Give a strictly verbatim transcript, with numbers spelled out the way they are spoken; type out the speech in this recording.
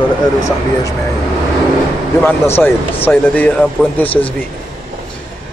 وعلى آله وصحبه أجمعين. اليوم عندنا صايل، الصايل هذه واحد فاصلة اثنين seize V.